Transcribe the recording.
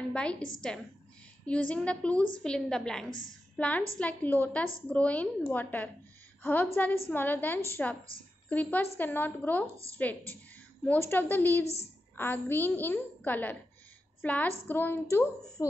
By stem. Using the clues, fill in the blanks. Plants like lotus grow in water. Herbs are smaller than shrubs. Creepers cannot grow straight. Most of the leaves are green in color. Flowers grow into fruit.